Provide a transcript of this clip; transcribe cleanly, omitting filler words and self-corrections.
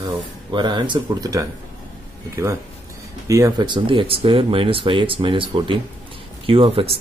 வர ஆன்சர் கொடுத்துட்டாங்க. ஓகேவா? P of X வந்து x square minus 5x minus 14, q of x.